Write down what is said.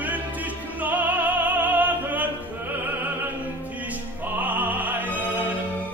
Könnt ich klagen, könnt ich weinen.